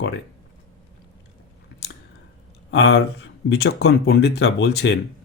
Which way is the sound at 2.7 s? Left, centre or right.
Left.